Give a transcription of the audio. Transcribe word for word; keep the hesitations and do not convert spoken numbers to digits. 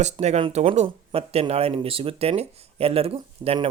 ಪ್ರಶ್ನೆಗಳನ್ನು ತಗೊಂಡು ಮತ್ತೆ ನಾಳೆ ನಿಮಗೆ ಸಿಗುತ್ತೇನೆ. ಎಲ್ಲರಿಗೂ ಧನ್ಯವಾದ.